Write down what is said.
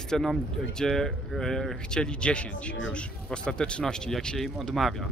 Sceną, gdzie chcieli 10 już w ostateczności, jak się im odmawia.